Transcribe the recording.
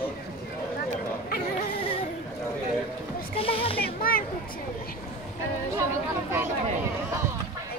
Koska mä menen Markukselle.